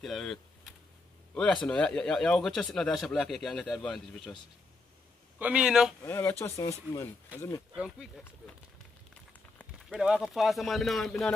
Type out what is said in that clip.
Still a work. Oh, yes, no, you go trust it not that shop like you can get advantage with trust. Come in now. I got trust on something, man. You see me? Come quick. Brother, walk up fast, man. Me no.